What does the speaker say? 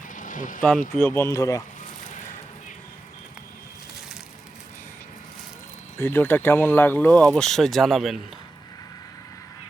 প্রাণপ্রিয় বন্ধুরা, ভিডিওটা কেমন লাগলো অবশ্যই জানাবেন।